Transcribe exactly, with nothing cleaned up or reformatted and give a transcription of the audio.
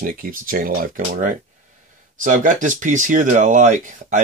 It keeps the chain of life going, right? So I've got this piece here that I like. I